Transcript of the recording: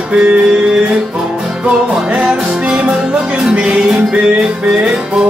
Big boy, go ahead of steam and looking mean. Big, big boy.